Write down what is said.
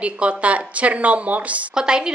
Di kota Chernomorsk. Kota ini